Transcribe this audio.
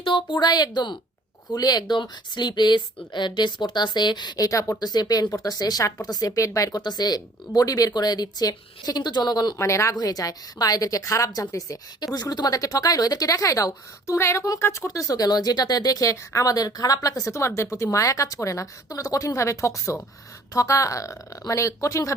তো পুরাই একদম খুলে একদম স্লিভলেস ড্রেস পরতেছে, এটা পরতেছে, প্যান্ট পরতেছে, শার্ট পরতেছে, পেট বাইর করতেছে, বডি বের করে দিচ্ছে। সে কিন্তু জনগণ মানে রাগ হয়ে যায় বা এদেরকে খারাপ জানতেছে। পুরুষগুলো তোমাদেরকে ঠকাইলো, এদেরকে দেখাই দাও তোমরা এরকম কাজ করতেছো কেন, যেটাতে দেখে আমাদের খারাপ লাগতেছে, তোমাদের প্রতি মায়া কাজ করে না। তোমরা তো কঠিনভাবে ঠকছো, ঠকা মানে কঠিনভাবে।